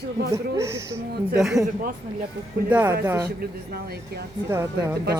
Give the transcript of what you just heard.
Багато роликів, тому це дуже класно для популяризації, щоб люди знали, які акції проходять.